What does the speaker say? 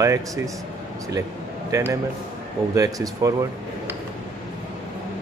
Y axis, select 10 mm, move the axis forward.